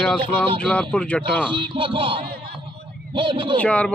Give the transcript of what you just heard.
From Jalalpur Jattan. 4।